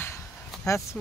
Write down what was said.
That's